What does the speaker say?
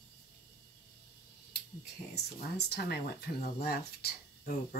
Okay, so last time I went from the left over.